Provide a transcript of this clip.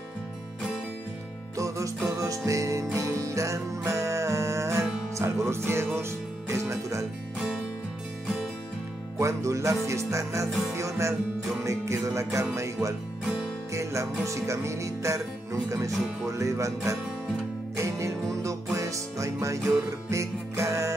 Todos, todos me miran mal, salvo los ciegos, es natural. Cuando la fiesta nacional, yo me quedo en la cama igual, que la música militar nunca me supo levantar. En el mundo, pues, no hay mayor pecado.